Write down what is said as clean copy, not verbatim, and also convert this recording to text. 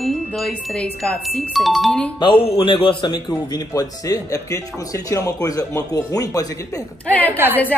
1, 2, 3, 4, 5, 6. Vini. Mas o negócio também que o Vini pode ser é porque, tipo, se ele tirar uma coisa, uma cor ruim, pode ser que ele perca. É, porque às vezes é